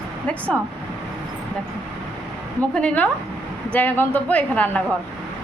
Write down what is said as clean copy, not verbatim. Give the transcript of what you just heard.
দেখছো, দেখো মুখে নিল, জায়গা গন্তব্য এখানে রান্নাঘর।